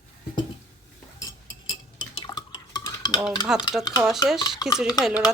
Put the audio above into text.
ভাত টাত খাওয়া শেষ, খিচুড়ি খাইলো।